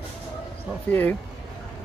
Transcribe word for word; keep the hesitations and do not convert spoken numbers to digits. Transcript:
It's not for you.